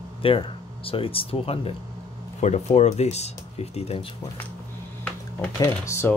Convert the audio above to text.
There. So it's 200 for the four of these, 50 times 4. Okay, so